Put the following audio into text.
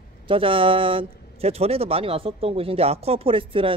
짜잔! 제가 전에도 많이 왔었던 곳인데 아쿠아포레스트라는